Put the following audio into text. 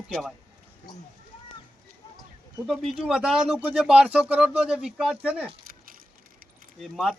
કહેવાય. હું તો બીજું વધારાનું કે જે 1200 કરોડનો જે વિકાસ છે ને, એ માત્ર.